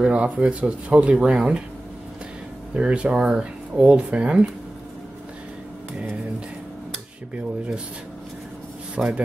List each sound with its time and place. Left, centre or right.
0.0 s speech: centre
2.7 s speech: centre
7.3 s speech: right
9.0 s speech: centre